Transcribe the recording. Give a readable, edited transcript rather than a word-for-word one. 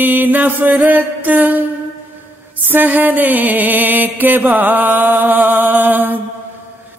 नफरत सहने के बाद।